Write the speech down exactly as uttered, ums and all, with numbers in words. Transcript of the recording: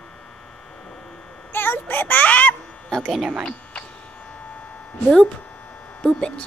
Okay, never mind. Boop. Boop it.